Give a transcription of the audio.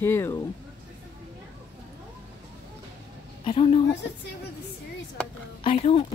Too. I don't know. Where does it say where the series are, though? I don't.